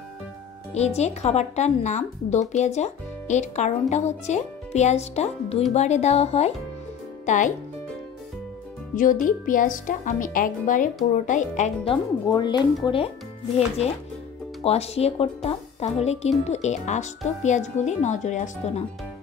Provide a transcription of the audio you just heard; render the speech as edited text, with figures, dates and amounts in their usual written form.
এই যে খাবারটার নাম দো পেঁয়াজা, এর কারণটা হচ্ছে পেঁয়াজটা দুইবারে দেওয়া হয়, তাই যদি পেঁয়াজটা আমি একবারে পুরোটাই একদম গোল্ডেন করে ভেজে কষিয়ে করতাম তাহলে কিন্তু এই আস্ত পেঁয়াজগুলি নজরে আসতো না।